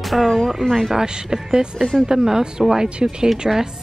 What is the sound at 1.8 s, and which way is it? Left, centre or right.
Speech, centre.